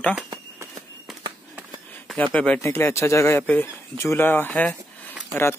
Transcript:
यहाँ पे बैठने के लिए अच्छा जगह, यहाँ पे झूला है। रात।